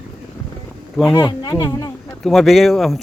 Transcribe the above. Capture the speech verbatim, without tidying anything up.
তোমার তোমাৰ বেগে।